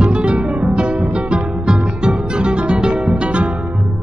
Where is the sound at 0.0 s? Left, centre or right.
Right.